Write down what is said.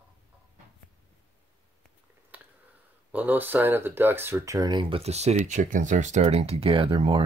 Well, no sign of the ducks returning, but the city chickens are starting to gather more.